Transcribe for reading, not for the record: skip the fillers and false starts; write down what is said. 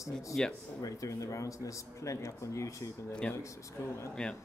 Yeah. Really doing the rounds, and there's plenty up on YouTube and their likes. It's cool, man. Yeah.